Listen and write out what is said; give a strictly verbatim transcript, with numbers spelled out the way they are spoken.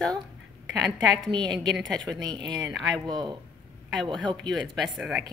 So contact me and get in touch with me, and I will I will help you as best as I can.